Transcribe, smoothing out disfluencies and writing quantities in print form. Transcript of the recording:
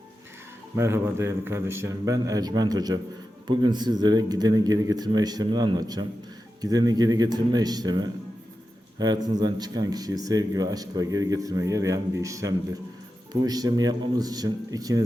Merhaba değerli kardeşlerim, ben Ercüment Hoca. Bugün sizlere gideni geri getirme işlemini anlatacağım. Gideni geri getirme işlemi hayatınızdan çıkan kişiyi sevgi ve aşkla geri getirmeye yarayan bir işlemdir. Bu işlemi yapmamız için ikiniz